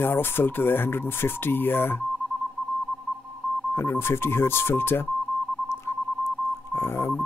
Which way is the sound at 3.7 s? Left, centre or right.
Left.